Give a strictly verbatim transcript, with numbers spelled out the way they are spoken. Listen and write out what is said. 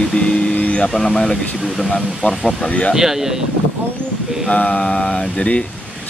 Di apa namanya lagi sibuk dengan Porprov kali ya. Iya iya iya. Oh, oke. Uh, jadi.